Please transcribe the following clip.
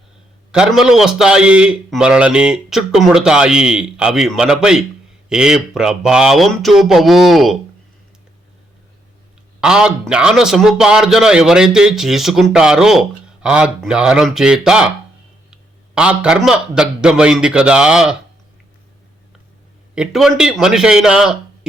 కర్మలు వస్తాయి, మనల్ని చుట్టుముడతాయి, అవి మనపై ఏ ప్రభావం చూపవు. ఆ జ్ఞాన సముపార్జన ఎవరైతే చేసుకుంటారో ఆ జ్ఞానం చేత ఆ కర్మ దగ్ధమైంది కదా. ఎటువంటి మనిషి అయినా.